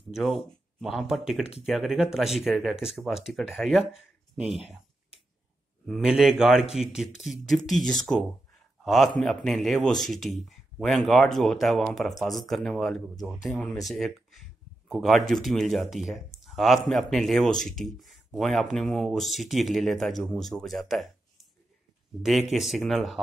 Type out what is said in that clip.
जो वहाँ पर टिकट की क्या करेगा, तलाशी करेगा, किसके पास टिकट है या नहीं है। मिले गार्ड की डिप्टी जिसको, हाथ में अपने ले वो सीटी। वह गार्ड जो होता है वहाँ पर हिफाजत करने वाले जो होते हैं उनमें से एक को गार्ड ड्यूटी मिल जाती है। हाथ में अपने ले वो सीटी, वह अपने मुंह वो सीटी एक ले लेता है जो मुंह से वो बजाता है। दे के सिग्नल।